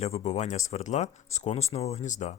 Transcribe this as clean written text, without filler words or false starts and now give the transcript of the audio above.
Для вибивання свердла з конусного гнізда.